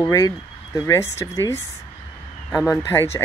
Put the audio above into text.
Read the rest of this. I'm on page